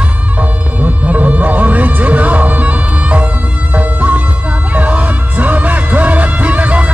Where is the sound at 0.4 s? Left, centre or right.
Right.